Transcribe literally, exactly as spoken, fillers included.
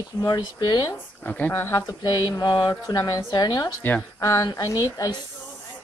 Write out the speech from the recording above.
More experience. Okay. I have to play more tournaments seniors. Yeah. And I need I.